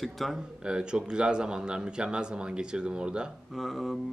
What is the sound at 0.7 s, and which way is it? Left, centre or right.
Speech, centre.